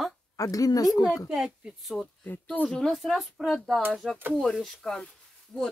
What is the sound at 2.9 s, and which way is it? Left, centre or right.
Speech, centre.